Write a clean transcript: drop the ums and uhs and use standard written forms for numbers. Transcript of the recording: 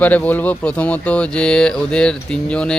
ব্যাপারে বলবো প্রথমত যে ওদের তিনজনের।